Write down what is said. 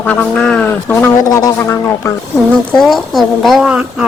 கடைன்னா எப்படின்னா வீட்டு தேடியே கொண்டாந்து கொடுப்பாங்க. இன்னைக்கு இது தெய்வ.